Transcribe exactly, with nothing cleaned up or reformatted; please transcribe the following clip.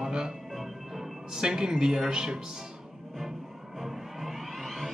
Sinking the airships.